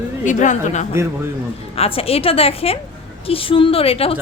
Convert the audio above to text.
বিভ্রান্ত না হয়। 1.5 ভরির মধ্যে। আচ্ছা, এটা দেখেন কি সুন্দর, এটা হচ্ছে।